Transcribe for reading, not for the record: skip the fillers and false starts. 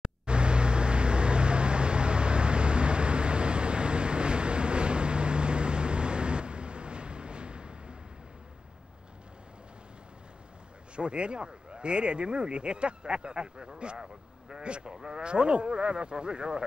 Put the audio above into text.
Se her, ja. Her er det muligheter. Hysj, se nå.